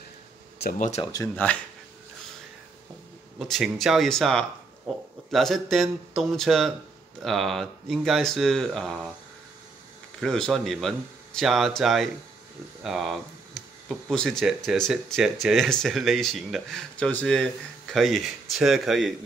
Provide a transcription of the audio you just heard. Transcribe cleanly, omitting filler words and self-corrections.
怎么走进来？我请教一下，我那些电动车应该是比如说你们家在不是这一些类型的，就是可以车可以。